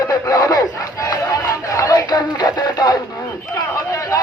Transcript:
দেখলে হবে? কালীঘাটের ডাইনি।